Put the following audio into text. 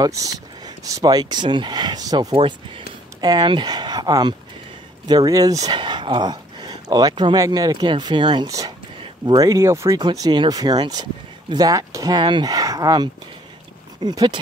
Spikes and so forth. And there is electromagnetic interference, radio frequency interference that can